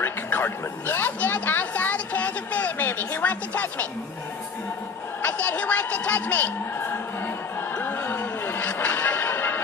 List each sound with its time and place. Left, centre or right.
0.0 s speech: left
5.2 s a man's voice: centre
7.7 s music: left